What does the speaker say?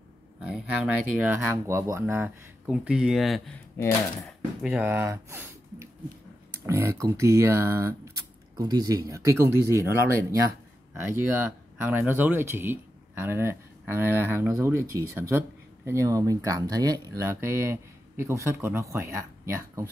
Đấy, hàng này thì là hàng của bọn công ty bây giờ công ty gì nhỉ? Cái công ty gì nó lao lên nha. Đấy, chứ hàng này nó giấu địa chỉ, hàng này là hàng nó giấu địa chỉ sản xuất. Thế nhưng mà mình cảm thấy ấy, là cái công suất của nó khỏe nha, công.